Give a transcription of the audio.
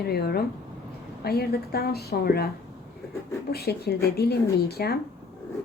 Ayırıyorum. Ayırdıktan sonra bu şekilde dilimleyeceğim.